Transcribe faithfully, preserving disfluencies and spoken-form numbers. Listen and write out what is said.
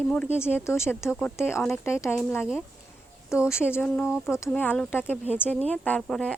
মুরগি যেহেতু সেদ্ধ করতে অনেকটাই টাইম লাগে, তো সেজন্য প্রথমে আলুটাকে ভেজে নিয়ে তারপরে।